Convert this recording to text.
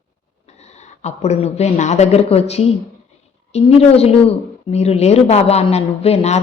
అప్పుడు నువ్వే నా దగ్గరకు వచ్చి, ఇన్ని రోజులు మీరు లేరు బాబా అన్న నువ్వే నా